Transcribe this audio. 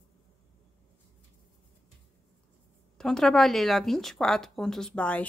Então, trabalhei lá 24 pontos baixos.